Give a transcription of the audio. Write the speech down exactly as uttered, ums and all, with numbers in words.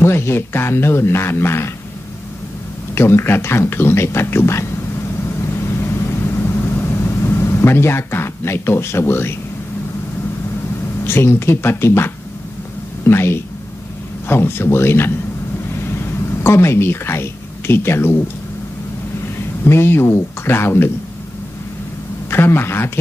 เมื่อเหตุการณ์เนิ่นนานมา จนกระทั่งถึงในปัจจุบัน บรรยากาศในโต๊ะเสวย สิ่งที่ปฏิบัติ ใน ห้องเสวยนั้น ก็ไม่มีใครที่จะรู้ มีอยู่คราวหนึ่ง พระมหาเถ